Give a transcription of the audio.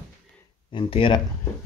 En tiedä.